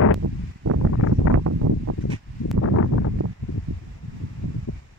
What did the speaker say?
(no speech)